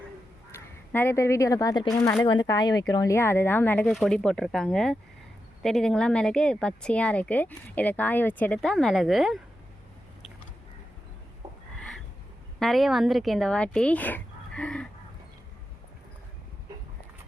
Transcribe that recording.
நிறைய பேர் வீடியோவில் பார்த்துருப்பீங்க, மிளகு வந்து காய வைக்கிறோம் இல்லையா, அதுதான் மிளகு கொடி போட்டிருக்காங்க. தெரியுதுங்களா? மிளகு பச்சையாக இருக்குது. இதை காய வச்சு எடுத்தால் மிளகு நிறைய வந்திருக்கு இந்த வாட்டி.